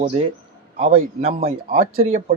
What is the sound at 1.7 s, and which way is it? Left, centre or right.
Speech, right.